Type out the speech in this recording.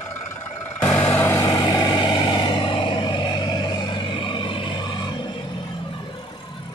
(no speech)